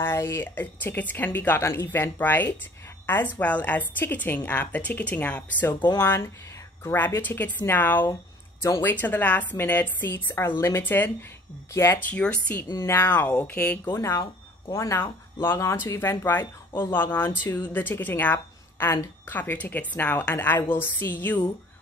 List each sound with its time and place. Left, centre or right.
0.0 s a woman's voice: left
6.0 s a woman's voice: left
12.1 s a woman's voice: centre
12.7 s a woman's voice: left
13.9 s a woman's voice: left